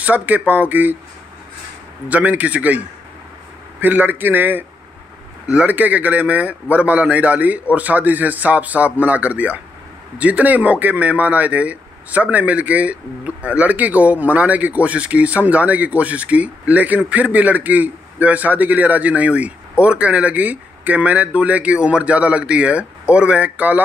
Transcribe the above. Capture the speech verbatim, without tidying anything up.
सबके पाँव की ज़मीन खिसक गई। फिर लड़की ने लड़के के गले में वरमाला नहीं डाली और शादी से साफ साफ मना कर दिया। जितने मौके मेहमान आए थे सबने मिलके लड़की को मनाने की कोशिश की, समझाने की कोशिश की, लेकिन फिर भी लड़की जो है शादी के लिए राजी नहीं हुई और कहने लगी कि मैंने दूल्हे की उम्र ज़्यादा लगती है और वह काला।